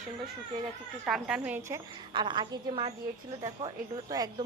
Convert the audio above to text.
সুন্দর শুকিয়ে গেছে, একটু টান টান হয়েছে। আর আগে যে মা দিয়েছিল দেখো, এগুলো তো একদম।